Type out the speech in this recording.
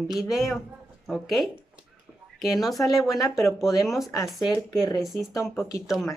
Video, ¿ok? Que no sale buena, pero podemos hacer que resista un poquito más.